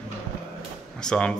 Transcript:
So I'm